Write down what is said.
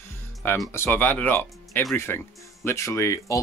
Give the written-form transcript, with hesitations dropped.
So I've added up everything, literally all